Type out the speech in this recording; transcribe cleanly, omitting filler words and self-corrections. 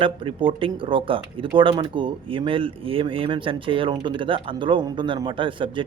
Reporting రోకా. ఇది కూడా మనకు ఈమెయిల్ ఏమేమి సెండ్ చేయాలో ఉంటుంది కదా, అందులో ఉంటుందన్నమాట సబ్జెక్ట్.